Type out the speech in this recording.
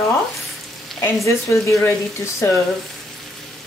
Off, and this will be ready to serve.